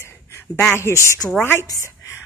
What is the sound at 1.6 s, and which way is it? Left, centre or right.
Speech, left.